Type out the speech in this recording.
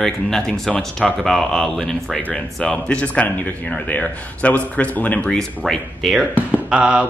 Nothing so much to talk about linen fragrance. So it's just kind of neither here nor there. So that was Crisp Linen Breeze right there.